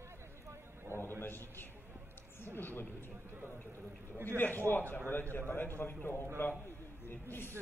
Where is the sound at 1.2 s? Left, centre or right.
Left.